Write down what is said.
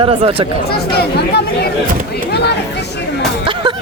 Разочок. Justin, I'm coming here. We're allowed to fish here tomorrow.